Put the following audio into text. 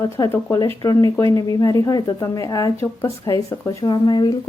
અથવા તો કોલેસ્ટ્રોલની કોઈને બીમારી હોય તો તમે આ ચોક્કસ ખાઈ શકો છો. આમાં બિલકુલ.